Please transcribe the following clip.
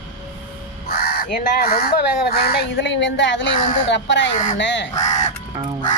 ஏன்னா ரொம்ப வேக வச்சீங்கன்னா இதுலேயும் வெந்து அதுலேயும் வந்து ரப்பராயிரும்ண்ணே. ஆமாம்.